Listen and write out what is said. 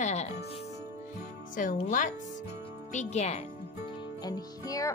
So let's begin. And here